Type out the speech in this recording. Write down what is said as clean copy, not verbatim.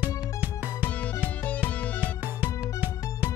(no speech)